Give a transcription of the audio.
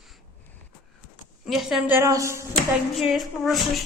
Jestem teraz tutaj, gdzie jest po prostu.